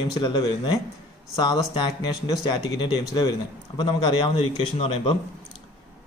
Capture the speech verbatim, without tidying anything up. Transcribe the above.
ടേംസിലല്ല വരുന്നത്, സാധാ സ്റ്റാഗ്നേഷന്റെ സ്റ്റാറ്റിക്കിന്റെ ടേംസിലാണ് വരുന്നത്. അപ്പോൾ നമുക്കറിയാവുന്ന ഒരു ഇക്വേഷൻ എന്ന് പറയുമ്പം.